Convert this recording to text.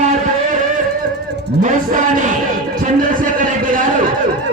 మూసాని చంద్రశేఖర్ రెడ్డి గారు.